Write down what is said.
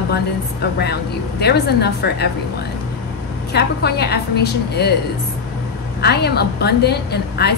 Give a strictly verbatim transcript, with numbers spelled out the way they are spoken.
Abundance around you. There is enough for everyone. Capricorn, your affirmation is, I am abundant and I